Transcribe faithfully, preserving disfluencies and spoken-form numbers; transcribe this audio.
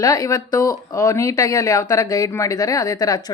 ಇವತ್ತು ನೀಟಾಗಿ ಅಲ್ಲಿ ಯಾವ ಥರ ಗೈಡ್ ಮಾಡಿದ್ದಾರೆ ಅದೇ ಥರ.